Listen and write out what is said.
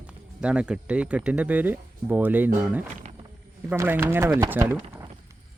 ഇതാണ് കെട്ട്. ഈ കെട്ടിന്റെ പേര് ബോലൈൻ എന്നാണ്. ഇപ്പം നമ്മൾ എങ്ങനെ വലിച്ചാലും.